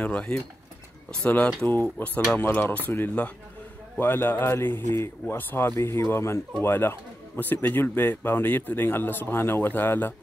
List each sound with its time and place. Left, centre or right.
0.0 s speech: centre